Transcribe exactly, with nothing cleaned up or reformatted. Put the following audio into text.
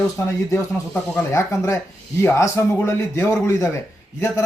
ದೇವಸ್ಥಾನ ಈ ದೇವಸ್ಥಾನ ಸುತ್ತಕ್ಕೆ ಹೋಗಲ್ಲ. ಯಾಕಂದ್ರೆ ಈ ಆಶ್ರಮಗಳಲ್ಲಿ ದೇವರುಗಳು ಇದಾವೆ. ಇದೇ ಥರ.